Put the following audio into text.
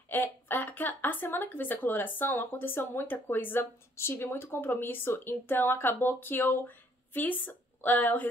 A semana que eu fiz a coloração aconteceu muita coisa, tive muito compromisso, então acabou que eu fiz o